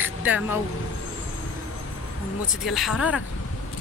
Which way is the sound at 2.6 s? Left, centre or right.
Centre.